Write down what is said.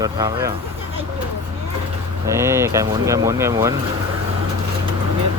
ดทางเรื่อง นี่ไก่หมุนไก่หมุนไก่หมุน